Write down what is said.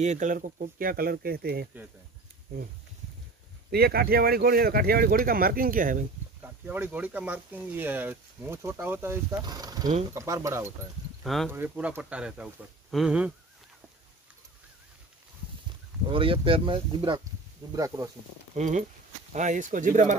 ये कलर को क्या कलर कहते हैं? कहते हैं। तो ये काठियावाड़ी घोड़ी है, तो काठियावाड़ी घोड़ी का मार्किंग क्या है भाई? काठियावाड़ी घोड़ी का मार्किंग ये है, मुंह छोटा होता है इसका, तो कपार बड़ा होता है। हाँ। और ये पूरा पट्टा रहता है ऊपर। और ये पैर में जिब्रा क्रॉसिंग। हाँ, इसको जिब्रा।